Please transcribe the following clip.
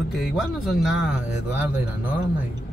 Porque igual no son nada Eduardo y la Norma. Y